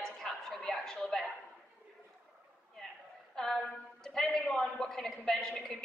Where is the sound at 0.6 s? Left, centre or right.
Centre.